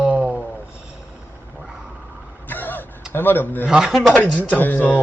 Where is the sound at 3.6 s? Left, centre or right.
Centre.